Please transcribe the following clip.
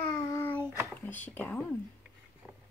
Where's she going?